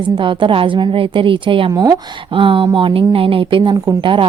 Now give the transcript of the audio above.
తర్వాత రాజమండ్రి అయితే రీచ్ అయ్యాము. మార్నింగ్ 9 అయిపోయింది అనుకుంటా.